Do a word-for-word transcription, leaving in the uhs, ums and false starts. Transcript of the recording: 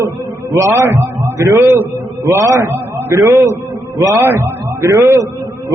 Waheguru Waheguru Waheguru.